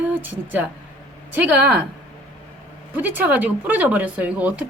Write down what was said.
진짜. 제가 부딪혀가지고 부러져 버렸어요. 이거 어떻게.